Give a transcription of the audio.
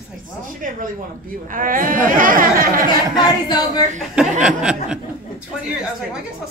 Like, well, She didn't really want to be with us. All right. Party's over. 20 years. I was like, well, I guess I'll